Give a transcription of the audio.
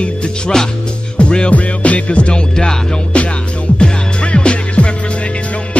Need to try. Real niggas don't die. Don't die. Don't die. Real niggas representing don't.